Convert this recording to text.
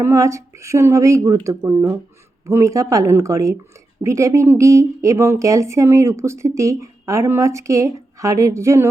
মাছ ভীষণভাবেই গুরুত্বপূর্ণ ভূমিকা পালন করে। ভিটামিন ডি এবং ক্যালসিয়ামের উপস্থিতি আর মাছকে হাড়ের জন্য।